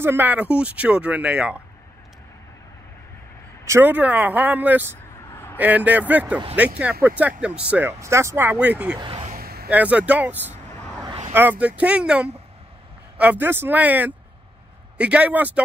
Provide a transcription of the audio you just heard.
Doesn't matter whose children they are. Children are harmless and they're victims. They can't protect themselves. That's why we're here. As adults of the kingdom of this land, he gave us the